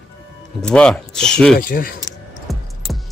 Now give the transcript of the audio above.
Dwa, trzy. Czekajcie.